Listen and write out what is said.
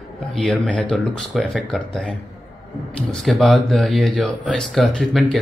Year में है तो लुक्स को अफेक्ट करता है। उसके बाद ये जो इसका ट्रीटमेंट।